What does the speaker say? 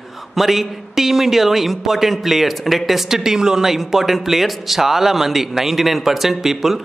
మరి టీమిండియాలోని important players అంటే test టీంలో ఉన్న ఇంపార్టెంట్ ప్లేయర్స్ చాలామంది 99% పీపుల్.